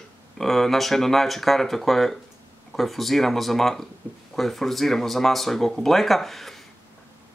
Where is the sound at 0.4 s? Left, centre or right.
Centre.